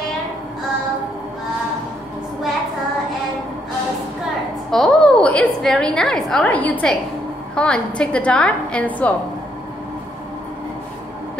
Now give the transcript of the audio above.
A sweater and a skirt. Oh, it's very nice. All right, you take. Come on, take the dart and throw.